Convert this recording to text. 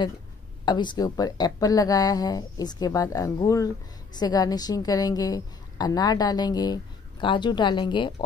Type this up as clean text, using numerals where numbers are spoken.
अब इसके ऊपर एप्पल लगाया है, इसके बाद अंगूर से गार्निशिंग करेंगे, अनार डालेंगे, काजू डालेंगे।